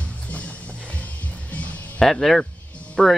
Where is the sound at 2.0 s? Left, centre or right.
Centre.